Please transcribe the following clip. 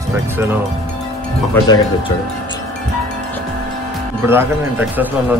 Specs puffer jacket తెచ్చాడు. ఇప్పుడు దాకా నేను టెక్సాస్లో ఉన్నాను.